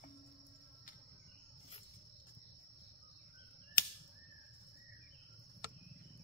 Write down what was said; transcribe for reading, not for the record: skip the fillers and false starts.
(no speech)